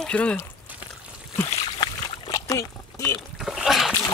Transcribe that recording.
Pira.